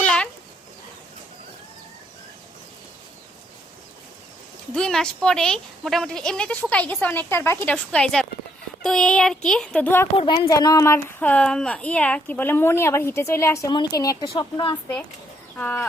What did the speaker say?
2 মাস পরেই মোটামুটি এমনিতে শুকাই গেছে অনেকটা, আর বাকিটাও শুকাই যাবে। তো এই আর কি। তো দোয়া করবেন যেন আমার ইয়া কি বলে মনি আবার হিটে চলে আসে। মনিকে নিয়ে একটা স্বপ্ন আছে।